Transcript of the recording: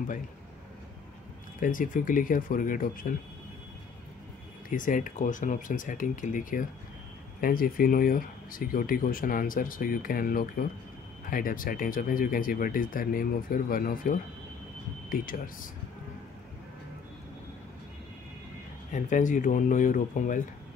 Mobile. Friends, if you click here forget option, reset question option setting, click here. Friends, if you know your security question answer, so you can unlock your hide app setting. So friends, you can see what is the name of your one of your teachers. And friends, you don't know your Oppo mobile,